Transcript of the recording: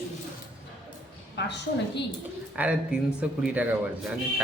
500 নাকি? আরে 320 টাকা বলছে, আমি।